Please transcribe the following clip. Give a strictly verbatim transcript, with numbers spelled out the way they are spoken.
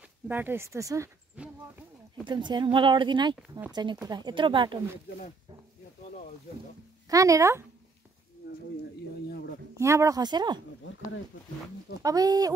बाटो यस्तो छ, एकदम सानो। म लड्दिनँ है, नचाहिने कुरा यत्रो बाटोमा। कहाँनिर? यहाँबाट खसेर? अबै।